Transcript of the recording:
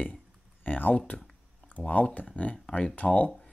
é alto ou alta, né? Are you tall?